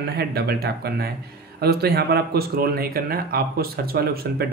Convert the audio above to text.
है, double tap करना है। और दोस्तों यहाँ पर आपको स्क्रॉल नहीं करना है, आपको सर्च वाले ऑप्शन पे।